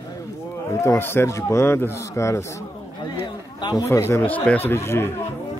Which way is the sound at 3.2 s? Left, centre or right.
Left.